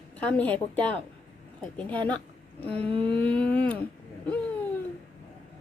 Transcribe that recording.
คำนี้ให้พวกเจ้า ข่อยกินแทนเนาะ